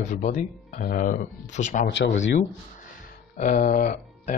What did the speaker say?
Everybody, Professor Mohamed Shawky with you.